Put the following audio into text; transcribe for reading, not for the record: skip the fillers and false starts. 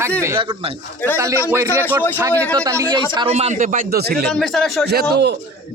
থাকবে। রেকর্ড নাই। তাহলে ওই রেকর্ড থাকলে তো তাহলে এই স্যারও মানতে বাধ্য ছিলেন, যেহেতু।